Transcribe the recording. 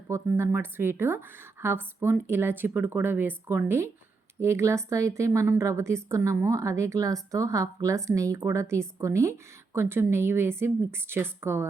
పోతుందన్నమాట sweet. Half spoon ఇలాచీ పొడి కూడా వేసుకోండి. ఏ గ్లాస్తో అయితే మనం రవ్వ తీసుకున్నామో అదే గ్లాస్తో హాఫ్ గ్లాస్ నెయ్యి కూడా తీసుకొని కొంచెం నెయ్యి వేసి మిక్స్ చేసుకోవాలి.